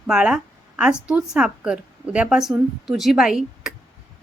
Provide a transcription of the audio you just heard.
बाळा, आज तूच साफ कर. उद्यापासून तुझी बाईक.